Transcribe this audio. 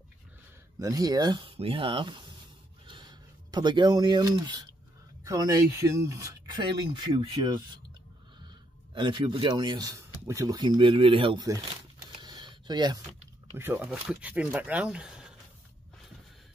And then here we have pelargoniums, carnations, trailing fuchsias, and a few begonias, which are looking really, really healthy. So yeah, we shall have a quick spin back round.